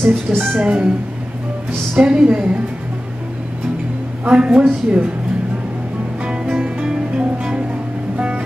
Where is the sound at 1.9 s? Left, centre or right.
Centre.